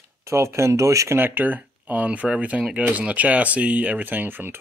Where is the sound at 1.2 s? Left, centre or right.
Right.